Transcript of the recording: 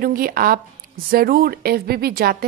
करूँगी आप ज़रूर FBB जाते।